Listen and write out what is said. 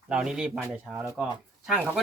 เรานี่รีบมาแต่เช้าแล้วก็ช่างเขาก็